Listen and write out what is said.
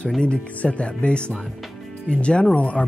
So we need to set that baseline. In general, our